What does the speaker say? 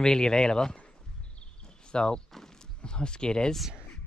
Really available. So Huskee it is.